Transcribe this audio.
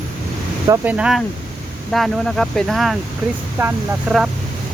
ก็เป็นห้าง ด้านนู้นนะครับ เป็นห้างคริสตัลนะครับ